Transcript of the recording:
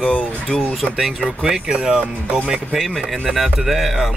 Go do some things real quick and go make a payment, and then after that,